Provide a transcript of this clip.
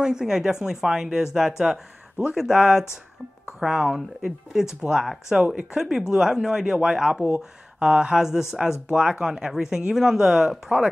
One thing I definitely find is that look at that crown. It's black. So it could be blue. I have no idea why Apple has this as black on everything, even on the product.